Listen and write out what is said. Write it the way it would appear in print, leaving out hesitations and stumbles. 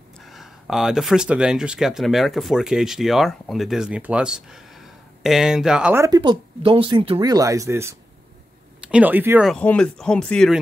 The first Avengers, Captain America, 4K HDR on the Disney Plus. And a lot of people don't seem to realize this. You know, if you're a home theater